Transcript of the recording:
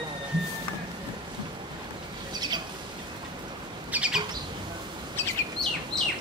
(no speech)